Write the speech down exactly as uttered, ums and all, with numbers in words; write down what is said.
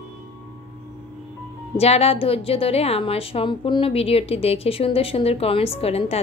যারা ধৈর্য ধরে আমার সম্পূর্ণ ভিডিওটি দেখে সুন্দর সুন্দর কমেন্টস করেন।